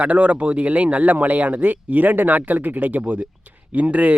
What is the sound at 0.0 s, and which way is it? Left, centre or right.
Speech, right.